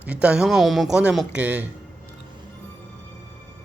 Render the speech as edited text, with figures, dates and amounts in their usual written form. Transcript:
이따 형아 오면 꺼내 먹게.